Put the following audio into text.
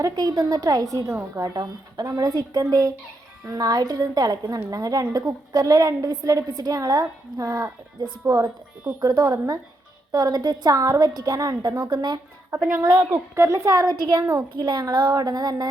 അവരൊക്കെ ഇതൊന്ന് ട്രൈ ചെയ്ത് നോക്കുക കേട്ടോ. അപ്പോൾ നമ്മുടെ ചിക്കൻ ദേ നന്നായിട്ടിരുന്ന് തിളയ്ക്കുന്നുണ്ട്. ഞങ്ങൾ രണ്ട് കുക്കറിൽ 2 വിസിലടുപ്പിച്ചിട്ട് ഞങ്ങൾ ജസ്റ്റ് പുറത്ത് കുക്കർ തുറന്നിട്ട് ചാറ് വറ്റിക്കാനാണ് കേട്ടോ നോക്കുന്നത്. അപ്പോൾ ഞങ്ങൾ കുക്കറിൽ ചാറ് വറ്റിക്കാൻ നോക്കിയില്ല. ഞങ്ങൾ ഉടനെ തന്നെ.